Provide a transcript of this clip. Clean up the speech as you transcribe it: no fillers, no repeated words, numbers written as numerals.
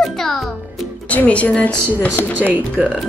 Noodle. Jimmy 现在吃的是这个。